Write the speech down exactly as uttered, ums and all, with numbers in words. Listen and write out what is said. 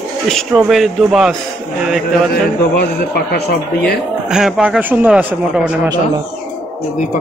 Strawberry দুবাস দেখতে পাচ্ছেন। দোবাস, পাখা সব দিয়ে। হ্যাঁ, পাখা সুন্দর আছে মোটামুটি মাশাআল্লাহ। দুই।